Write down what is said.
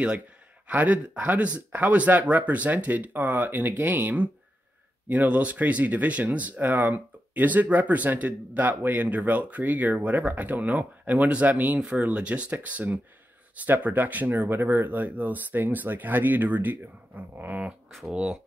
Like, how is that represented in a game? You know, those crazy divisions. Is it represented that way in Der Weltkrieg or whatever? I don't know. And what does that mean for logistics and step reduction or whatever, like those things? Like, how do you reduce? Oh, cool.